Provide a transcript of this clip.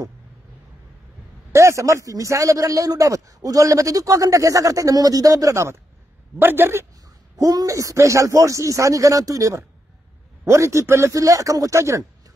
Eessa marfi misaa'ila birallee nu dhaabata. Ijoollee mati xiqqoo ganda keessa gartee namuma 20 bira dhaabata. Bar jarri humna special force isaanii ganaantu hin bar. Warri TPLF illee akkam gochaa jiran.